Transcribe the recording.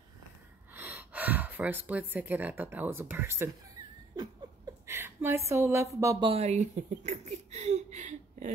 For a split second, I thought that was a person. My soul left my body.